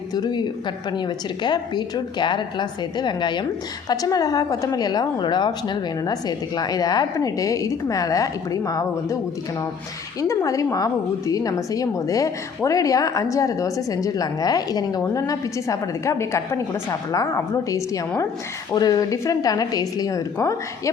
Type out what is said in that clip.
துருவி கட் பண்ணி வச்சுருக்க பீட்ரூட், கேரட்லாம் சேர்த்து வெங்காயம், பச்சை மிளகாய், கொத்தமல்லி எல்லாம் உங்களோட ஆப்ஷனல் வேணும்னா சேர்த்துக்கலாம். இதை ஆட் பண்ணிவிட்டு இதுக்கு மேலே இப்படி மாவை வந்து ஊற்றிக்கணும். இந்த மாதிரி மாவை ஊற்றி நம்ம செய்யும்போது ஒரேடியாக 5-6 தோசை செஞ்சிடலாங்க. இதை நீங்கள் ஒன்று ஒன்றா பிச்சு சாப்பிட்றதுக்கு அப்படியே கட் பண்ணி கூட சாப்பிட்லாம். அவ்வளோ டேஸ்டியாகவும் ஒரு டிஃப்ரெண்ட்டான டேஸ்ட்லேயும் இருக்கும்.